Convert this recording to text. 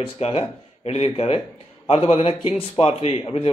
ரைட்ஸ்க்காக எழுதியிருக்காரு. அடுத்து பார்த்தீங்கன்னா கிங்ஸ் பார்ட்டி அப்படின்னு.